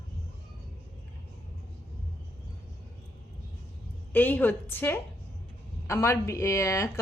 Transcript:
এই হচ্ছে আমার।